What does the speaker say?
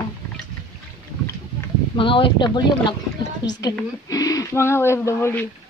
Mga OFW man ako subscribe. Mga OFW.